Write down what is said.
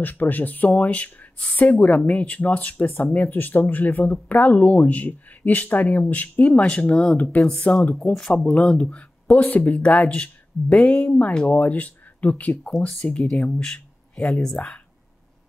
Projeções, seguramente nossos pensamentos estão nos levando para longe e estaremos imaginando, pensando, confabulando possibilidades bem maiores do que conseguiremos realizar.